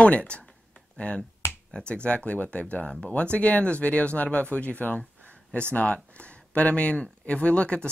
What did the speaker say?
Own it. And that's exactly what they've done. But once again, this video is not about Fujifilm. It's not. But I mean, if we look at the